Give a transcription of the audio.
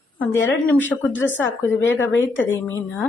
ಒಂದು 2 ನಿಮಿಷ ಕುದ್ರೆ ಸಾಕು, ಇದು ಬೇಗ ಬೇಯ್ತದೆ ಈ ಮೀನು.